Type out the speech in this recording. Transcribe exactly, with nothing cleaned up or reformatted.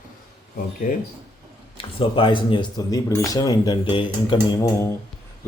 Okay, so పాయసం చేస్తుంది. ఇప్పుడు విషయం ఏంటంటే ఇంకా మేము.